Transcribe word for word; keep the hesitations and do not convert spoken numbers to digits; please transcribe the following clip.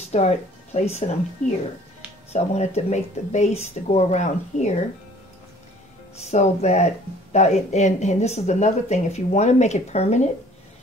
Start placing them here. So I wanted to make the base to go around here so that, uh, and, and this is another thing, if you want to make it permanent,